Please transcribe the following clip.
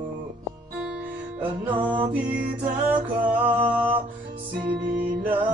အနီၢ်ဖံတခီ စံးဒ်လ